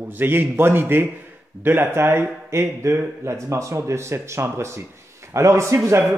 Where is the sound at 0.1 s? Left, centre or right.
Right.